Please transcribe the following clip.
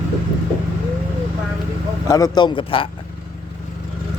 อันนั้นต้มกระทะ